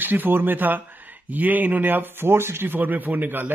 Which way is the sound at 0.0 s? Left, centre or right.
Right.